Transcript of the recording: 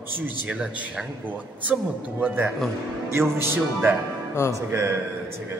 聚集了全国这么多的优秀的这个。